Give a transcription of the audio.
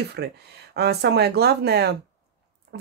Цифры. А самое главное,